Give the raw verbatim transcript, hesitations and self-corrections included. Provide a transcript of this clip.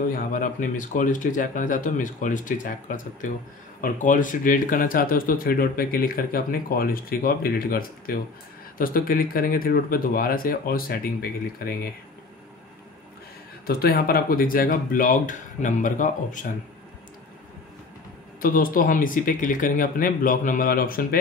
यहाँ पर अपने miss call history check करना चाहते हो, miss call history check कर सकते हो। और call history delete करना चाहते हो दोस्तों, थ्री डॉट पे क्लिक करके अपने कॉल हिस्ट्री को आप डिलीट कर सकते हो। दोस्तों क्लिक करेंगे थ्री डॉट पे दोबारा से और सेटिंग पे क्लिक करेंगे। दोस्तों यहाँ पर आपको दिख जाएगा ब्लॉक्ड नंबर का ऑप्शन। तो दोस्तों हम इसी पे क्लिक करेंगे अपने ब्लॉक नंबर वाले ऑप्शन पे।